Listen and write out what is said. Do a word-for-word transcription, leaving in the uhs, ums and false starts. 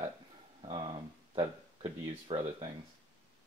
Um, that could be used for other things.